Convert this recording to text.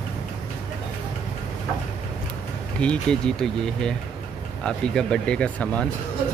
ठीक है जी, तो ये है आप ही का बर्थडे का सामान।